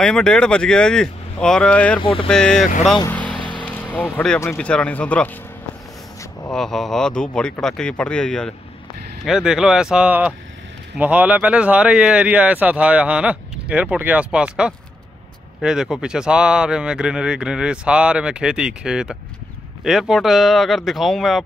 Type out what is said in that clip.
Time 1:30 बज गया है जी और एयरपोर्ट पे खड़ा हूँ। वो खड़ी अपनी पीछे रानी सुंदरा। हाँ हा, धूप बड़ी कड़ाके की पड़ रही है जी आज। ये देख लो ऐसा माहौल है, पहले सारे ये एरिया ऐसा था यहाँ ना एयरपोर्ट के आसपास का। ये देखो पीछे सारे में ग्रीनरी ग्रीनरी, सारे में खेती खेत। एयरपोर्ट अगर दिखाऊं मैं।